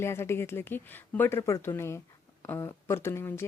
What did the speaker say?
ह्यासाठी घेतलं की बटर परतू नये, परतू नये म्हणजे.